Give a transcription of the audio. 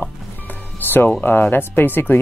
So that's basically